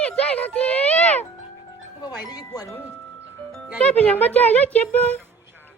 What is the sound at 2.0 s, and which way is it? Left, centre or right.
Speech, left.